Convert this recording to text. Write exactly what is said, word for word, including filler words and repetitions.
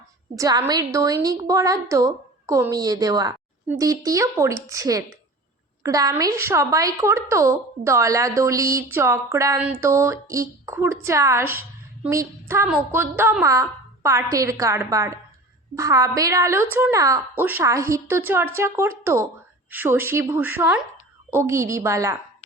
জামের দৈনিক বরাদ্দ কমিয়ে দেওয়া। দ্বিতীয় পরিচ্ছেদ। গ্রামের সবাই করত দলাদলি, চক্রান্ত, ইক্ষুর চাষ, মিথ্যা মোকদ্দমা, পাটের কারবার। ভাবের আলোচনা ও সাহিত্য চর্চা করত শশিভূষণ ও গিরিবালা।